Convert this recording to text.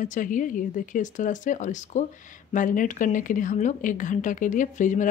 चाहिए। ये देखिए इस तरह से। और इसको मैरिनेट करने के लिए हम लोग 1 घंटा के लिए फ्रिज में।